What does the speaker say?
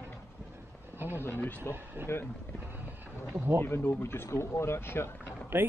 All of the new stuff we're getting. What? Even though we just got all that shit. Right.